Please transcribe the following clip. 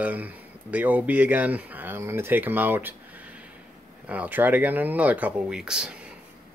the OB again. I'm going to take him out. I'll try it again in another couple weeks.